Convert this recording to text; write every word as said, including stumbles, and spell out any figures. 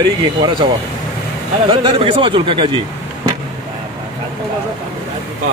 ریږي ورسوه. دا دا پکې څه واچول کاکا جی؟